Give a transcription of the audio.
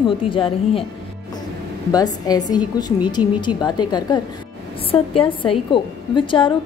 होती जा रही हैं। बस ऐसी ही कुछ मीठी मीठी बातें कर कर सत्या सई को विचारों।